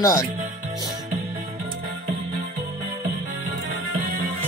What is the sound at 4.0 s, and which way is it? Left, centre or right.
Music, right.